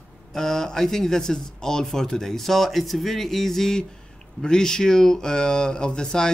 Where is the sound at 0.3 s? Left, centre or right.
Centre.